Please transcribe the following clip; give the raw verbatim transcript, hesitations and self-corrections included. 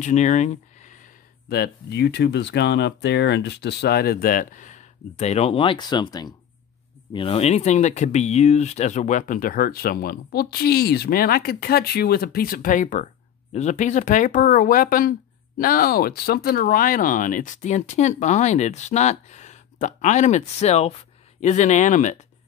Engineering, that YouTube has gone up there and just decided that they don't like something. You know, anything that could be used as a weapon to hurt someone. Well, geez, man, I could cut you with a piece of paper. Is a piece of paper a weapon? No, it's something to write on. It's the intent behind it. It's not the item itself is inanimate.